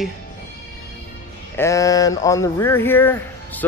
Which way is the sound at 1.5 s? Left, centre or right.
Centre.